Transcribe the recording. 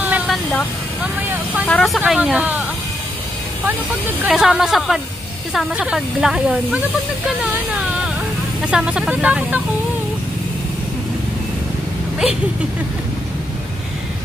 Segment ng lock. Mamaya, paano Para sa kanya. Paano pag nagkanana? Kasama sa pag-lock yun. Paano pag nagkanana? Kasama sa pag-lock yun. Natatakot ako.